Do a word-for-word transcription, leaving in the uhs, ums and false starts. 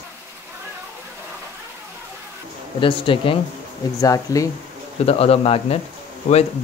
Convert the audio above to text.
It is sticking exactly to the other magnet with.